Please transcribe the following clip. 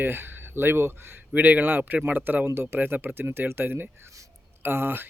Live ವೀಡಿಯೋಗಳನ್ನ update ಮಾಡೋ ಥರ ಒಂದು ಪ್ರಯತ್ನ ಪಡ್ತೀನಿ ಅಂತ ಹೇಳ್ತಾ ಇದ್ದೀನಿ.